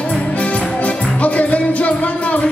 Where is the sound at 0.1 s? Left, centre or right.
Left.